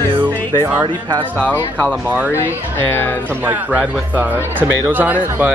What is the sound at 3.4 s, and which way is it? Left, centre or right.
Speech, centre.